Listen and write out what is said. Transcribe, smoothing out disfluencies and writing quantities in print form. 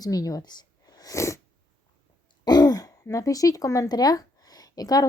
Змінюватися. Напишіть в коментарях, яка